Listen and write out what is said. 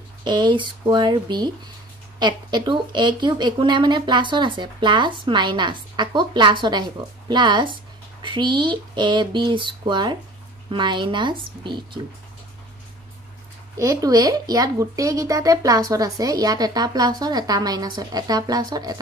A square B, এইটো এ cube একো নাই মানে প্লাছত আছে, প্লাছ মাইনাছ আকৌ প্লাছত আহিব, plus three a b square minus b cube। এইটোৱে ইয়াত গোটেইকেইটাতে প্লাছত আছে, ইয়াত এটা প্লাছত, এটা মাইনাছত, এটা প্লাছত, এটা।